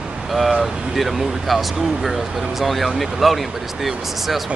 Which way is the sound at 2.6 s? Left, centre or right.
Centre.